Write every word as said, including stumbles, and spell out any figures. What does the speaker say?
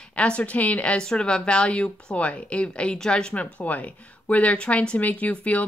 ascertain as sort of a value ploy, a, a judgment ploy, where they're trying to make you feel